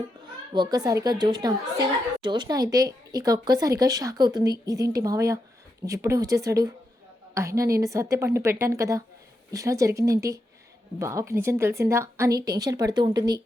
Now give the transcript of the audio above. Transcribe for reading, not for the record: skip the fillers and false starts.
ఒక్కసారిగా జ్యోత్స్న అయితే ఇక ఒక్కసారిగా షాక్ అవుతుంది. ఇదేంటి మావయ్య ఇప్పుడే వచ్చేసాడు, అయినా నేను సత్యపండు పెట్టాను కదా, ఇలా జరిగిందేంటి, బావకి నిజం తెలిసిందా అని టెన్షన్ పడుతూ ఉంటుంది.